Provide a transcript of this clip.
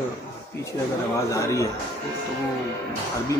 पीछे अगर आवाज़ आ रही है तो वो अरबी।